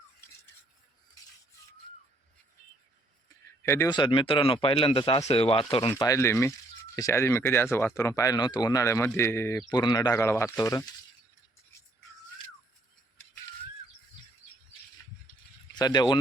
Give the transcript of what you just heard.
ह्या दिवसात मित्रांनो पहिल्यांदाच असं वातावरण पाहिले मी. याच्या आधी मी कधी असं वातावरण पाहिलं नव्हतं. उन्हाळ्यामध्ये पूर्ण ढगाळ वातावरण. सध्या.